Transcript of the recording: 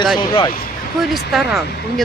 It's all right. Какой ресторан? У меня